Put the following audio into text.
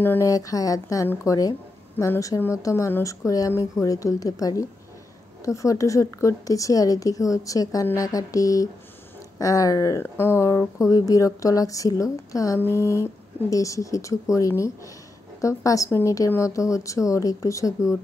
নেক হায়াত দান করে, মানুষের মতো মানুষ করে আমি গড়ে তুলতে পারি। তো ফটোশ্যুট করতেছি, আর এদিকে হচ্ছে কান্নাকাটি, আর ওর খুবই বিরক্ত লাগছিল। তো আমি বেশি কিছু করিনি, তো 5 মিনিটের মতো হচ্ছে ওর একটু ছবি।